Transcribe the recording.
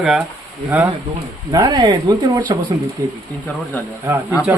हा? नाही नाही, 2-3 वर्षापासून बिबटे ती. 3-4 वर्ष झाले. हा, 3-4.